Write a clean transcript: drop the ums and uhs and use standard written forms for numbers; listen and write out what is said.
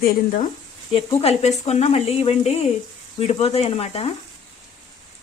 తేలిందో. ఎక్కువ కలిపేసుకున్నా మళ్ళీ ఇవండి విడిపోతాయి అన్నమాట.